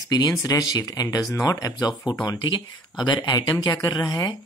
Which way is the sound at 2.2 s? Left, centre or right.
Left.